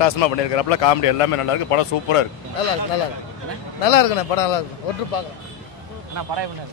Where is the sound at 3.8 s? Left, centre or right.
Left.